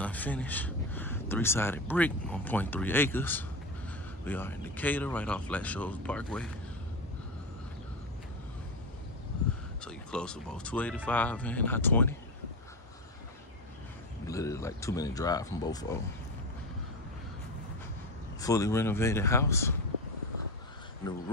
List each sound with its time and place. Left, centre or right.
0.0 s speech: centre
9.8 s speech: centre
14.2 s speech: centre
18.4 s speech: centre